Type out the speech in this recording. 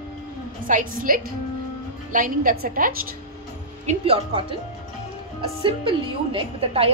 Side slit, lining that's attached in pure cotton. A simple U neck with a tie.